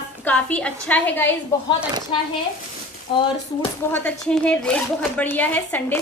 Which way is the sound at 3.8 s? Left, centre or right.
Centre.